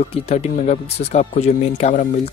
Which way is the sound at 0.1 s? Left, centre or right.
Left.